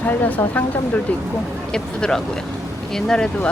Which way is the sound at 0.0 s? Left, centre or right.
Left.